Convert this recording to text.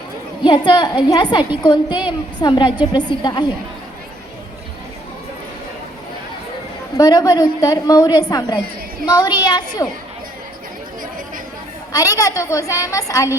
ह्यासाठी कोणते साम्राज्य प्रसिद्ध आहे? बरोबर उत्तर मौर्य साम्राज्य. मौर्याशो. ありがとうございます。 आली.